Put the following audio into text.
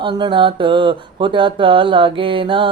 अंगणात होत्याचा लागेना.